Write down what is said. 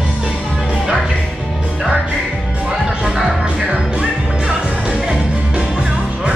Tachi, Tachi, ¿cuántos soldados nos quedan? Muy muchos. Uno.